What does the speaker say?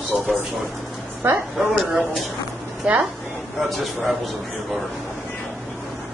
Myself, actually. What? I like apples. Yeah? Not just for apples and peanut butter.